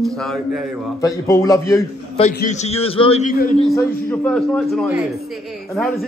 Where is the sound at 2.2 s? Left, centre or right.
Left.